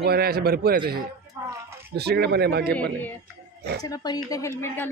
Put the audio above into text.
पण आहे, असे भरपूर आहे तसे. दुसरीकडे पण आहे, मागे पण आहे. चला, परी इथे हेल्मेट घालून.